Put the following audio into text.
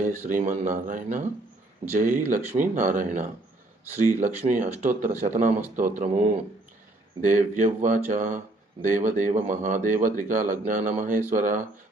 జై శ్రీమన్నారాయణ, జై లక్ష్మీనారాయణ. శ్రీ లక్ష్మీ అష్టోత్తర శతనామ స్తోత్రము. దేవ్యౌవాచ. దేవదేవ మహాదేవ త్రికాలజ్ఞాన మహేశ్వర.